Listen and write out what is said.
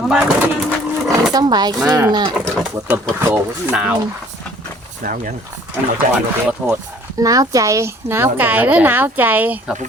สำบายคิงน่ะ ปวดตนปวดโตหนาว หนาวยัง มันร้อนขอโทษ หนาวใจ หนาวกายและหนาวใจ ครับผม